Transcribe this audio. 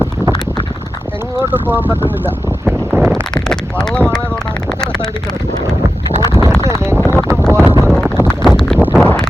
എങ്ങോട്ടും പോകാൻ പറ്റുന്നില്ല. വള്ളമാണേതുകൊണ്ട് അക്കരെ സൈഡിൽ കിടക്കും. ഒരു രക്ഷയില്ല, എങ്ങോട്ടും പോകാനുള്ള ഒരു ഓപ്ഷനില്ല.